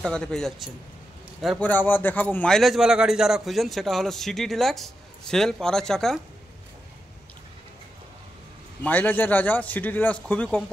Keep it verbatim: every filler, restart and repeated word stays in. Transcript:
টাকাতে পেয়ে যাচ্ছেন। এরপরে আবার দেখাবো মাইলেজওয়ালা গাড়ি যারা খুঁজেন, সেটা হলো CD deluxe, self, আড়া চাকা, মাইলেজের রাজা সিডি ডিলাক্স, খুবই কম।